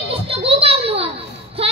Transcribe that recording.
गुफ्तगू का उन्वान।